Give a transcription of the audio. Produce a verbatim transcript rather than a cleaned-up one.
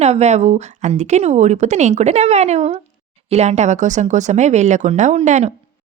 నవ్వావు, అందుకే నువ్వు ఓడిపోతే నేను కూడా నవ్వాను. ఇలాంటి అవకాశం కోసమే వెళ్ళకుండా ఉండాను.